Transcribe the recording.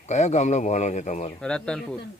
કયા ગામનો ભાણો છે તમારો? રતનપુર.